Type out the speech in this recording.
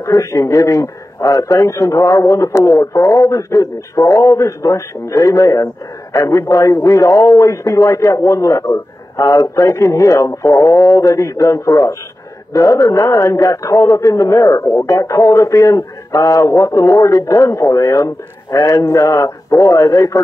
Christian giving thanks unto our wonderful Lord for all His goodness, for all His blessings. Amen. And we'd always be like that one leper, thanking Him for all that He's done for us. The other nine got caught up in the miracle, got caught up in what the Lord had done for them, and boy, they forgot.